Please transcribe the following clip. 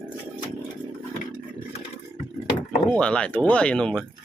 โอ้ หลายตัวอยู่นู่นมือ